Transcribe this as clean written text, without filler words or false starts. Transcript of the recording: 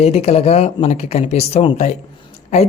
వేదికలుగా మనకి కనిపిస్తూ ఉంటాయి. అయితే.